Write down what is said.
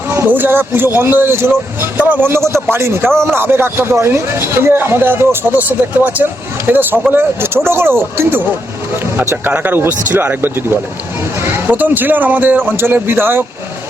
বহু জায়গায় পুজো বন্ধ হয়ে গেছিলো, তো আমরা বন্ধ করতে পারিনি, কারণ আমরা আবেগ আটকাতে পারিনি। এই যে আমাদের এত সদস্য দেখতে পাচ্ছেন, এদের সকলে যে ছোটো করে হোক কিন্তু হোক। আচ্ছা, কারা কারা উপস্থিত ছিল আরেকবার যদি বলেন। প্রথম ছিলেন আমাদের অঞ্চলের বিধায়ক।